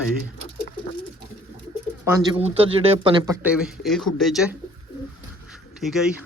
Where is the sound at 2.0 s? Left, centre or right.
Centre.